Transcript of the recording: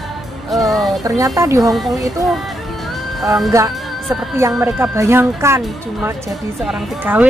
Ternyata di Hong Kong itu enggak seperti yang mereka bayangkan, cuma jadi seorang TKW.